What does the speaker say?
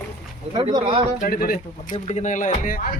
ತಡಿ ತಡಿ, ಬಿಟ್ಟಿನ ಎಲ್ಲ ಎಲ್ಲಿ?